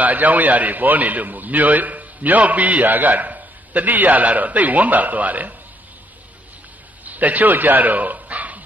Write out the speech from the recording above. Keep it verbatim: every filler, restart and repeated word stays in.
အကြောင်းအရာတွေပေါ်နေလို့မို့မျောမျောပြီးရာကတတိယလာတော့သိဝမ်းသာသွားတယ်။တချို့ကြတော့